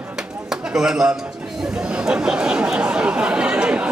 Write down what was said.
Go ahead, lad.